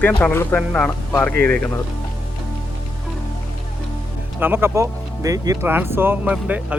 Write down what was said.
കൃത്യം തണലത്ത് തന്നെയാണ് പാർക്ക് ചെയ്തേക്കുന്നത്. നമുക്കപ്പോൾ ഈ ട്രാൻസ്ഫോർമറിന്റെ.